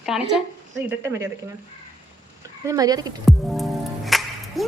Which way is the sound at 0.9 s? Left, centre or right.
Centre.